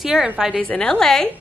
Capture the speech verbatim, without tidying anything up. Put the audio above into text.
Here and five days in L A.